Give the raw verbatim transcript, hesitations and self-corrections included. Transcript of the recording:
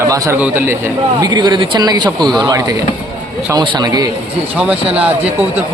বাসার কবুতর নিয়েছে, বিক্রি করে দিচ্ছেন নাকি সব কবুতর বাড়ি থেকে? সমস্যা নাকি? যে সমস্যা না, যে কবুতর।